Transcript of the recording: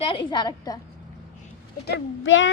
এই যে আরেকটা। এটা।